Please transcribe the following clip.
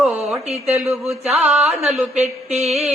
కోటి తెలుగు ఛానలు పెట్టి.